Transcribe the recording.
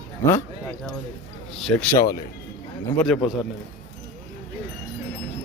Sheikh Shavali. Number చెప్పు sir నేను.